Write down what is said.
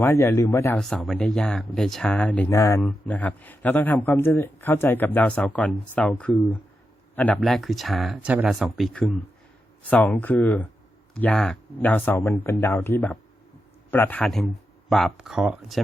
ว่าอย่าลืมว่าดาวเสาร์มันได้ยากได้ช้าได้นานนะครับ เราต้องทำความเข้าใจกับดาวเสาร์ก่อนเสาร์คือ อันดับแรกคือช้าใช้เวลา2 ปีครึ่ง2คือยากดาวเสาร์มันเป็นดาวที่แบบ ประธานแห่งบาปเคราะห์ใช่